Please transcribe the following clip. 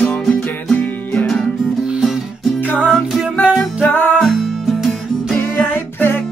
Om vi kan lide jer. Konfirmander, det er I.